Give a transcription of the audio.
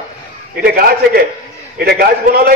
এটা গাছ একে, এটা গাছ बनाले।